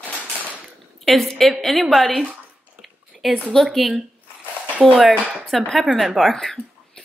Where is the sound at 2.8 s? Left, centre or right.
Centre.